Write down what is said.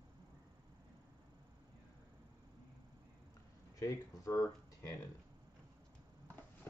Jake Virtanen.